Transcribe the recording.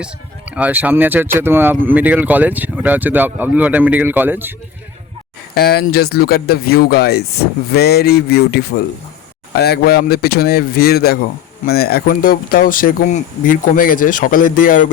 আর সামনে আছে হচ্ছে তোমার মেডিকেল কলেজ, ওটা হচ্ছে Abdul Fatah medical college. And just look at the view guys, very beautiful. আর একবার আমাদের পেছনে ভিড় দেখো, মানে এখন তো তাও সেরকম ভিড় কমে গেছে, সকালের দিকে আরও।